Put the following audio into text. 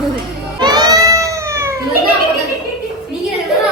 நீங்க.